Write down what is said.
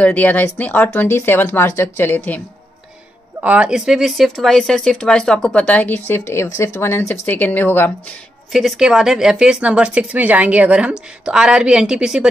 कर दिया था इसने और 27 मार्च तक चले थे। और इसमें भी शिफ्ट वाइज है। शिफ्ट वाइज तो आपको पता है कि shift 1 and shift second में होगा। फिर इसके बाद है फेज नंबर 6 में जाएंगे अगर हम, तो RRB NTPC।